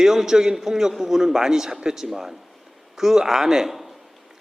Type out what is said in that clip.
외형적인 폭력 부분은 많이 잡혔지만 그 안에.